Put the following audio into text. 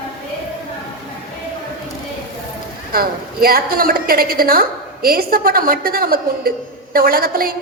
யாருக்கு நம்மகிட்ட கிடைக்குதுன்னா ஏசப்பாட்ட மட்டும்தான் நமக்கு உண்டு. இந்த உலகத்துல.